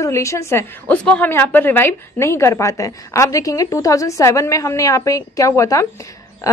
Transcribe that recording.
Relations है उसको हम यहाँ पर रिवाइव नहीं कर पाते हैं। आप देखेंगे 2007 में हमने यहाँ पे क्या हुआ था,